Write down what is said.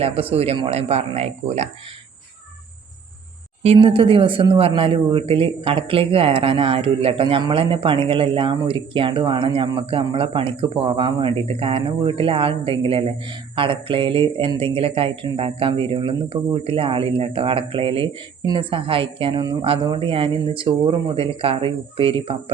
അപ്പോൾ സൂര്യമോളെയും പറഞ്ഞയക്കൂല. ഇന്നത്തെ ദിവസം എന്ന് പറഞ്ഞാൽ വീട്ടിൽ അടുക്കളയ്ക്ക് കയറാൻ ആരുമില്ല കേട്ടോ. നമ്മൾ തന്നെ പണികളെല്ലാം ഒരുക്കിയാണ്ട് വേണം നമുക്ക് നമ്മളെ പണിക്ക് പോകാൻ വേണ്ടിയിട്ട്. കാരണം വീട്ടിൽ ആളുണ്ടെങ്കിലല്ലേ അടുക്കളയിൽ എന്തെങ്കിലുമൊക്കെ ആയിട്ട് ഉണ്ടാക്കാൻ വരുള്ളൂ. ഇന്നിപ്പോൾ വീട്ടിൽ ആളില്ല കേട്ടോ അടുക്കളയിൽ എന്നെ സഹായിക്കാനൊന്നും. അതുകൊണ്ട് ഞാനിന്ന് ചോറ് മുതൽ കറി, ഉപ്പേരി, പപ്പടം.